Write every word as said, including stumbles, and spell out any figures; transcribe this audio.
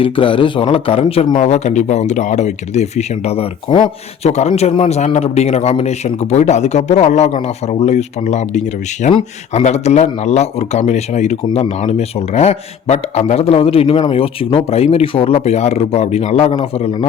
இருக்கிறாரு. ஸோ அதனால் கரண் சர்மாவை கண்டிப்பாக வந்துட்டு ஆட வைக்கிறது எஃபிஷியண்ட்டாக தான் இருக்கும். So Karan Sharma and Santner அப்படிங்கிற காம்பினேஷனுக்கு போயிட்டு அதுக்கப்புறம் அல்லா கனாஃபரை உள்ளே யூஸ் பண்ணலாம் அப்படிங்கிற விஷயம் அந்த இடத்துல நல்லா ஒரு காம்பினேஷனாக இருக்கும்னு தான் நானுமே சொல்கிறேன். பட் அந்த இடத்துல வந்துட்டு இன்னுமே நம்ம யோசிச்சுக்கணும், பிரைமரி ஃபோரில் இப்போ யார் இருப்பா அப்படின்னு. அல்லா கனாஃபர் இல்லைன்னா.